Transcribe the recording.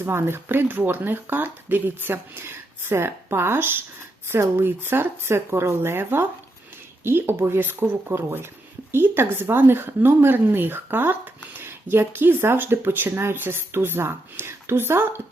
Званих придворних карт. Дивіться, це паж, це лицар, це королева і обов'язково король. І так званих номерних карт, які завжди починаються з туза. Туза.